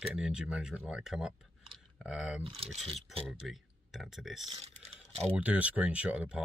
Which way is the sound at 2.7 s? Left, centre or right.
Right.